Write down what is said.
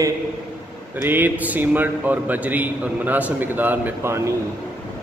रेत, सीमेंट और बजरी और मुनासिब मिकदार में पानी।